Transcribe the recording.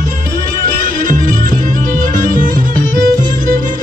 (no speech)